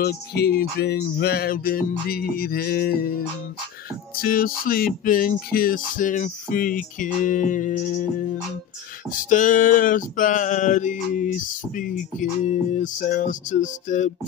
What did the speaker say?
Keeping grabbed and beating, till sleeping, kissing, freaking. Stir body speaking, sounds to step.